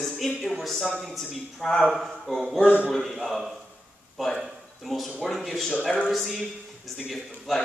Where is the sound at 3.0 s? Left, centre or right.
Centre.